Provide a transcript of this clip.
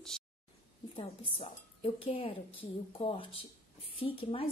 Então, pessoal, eu quero que o corte fique mais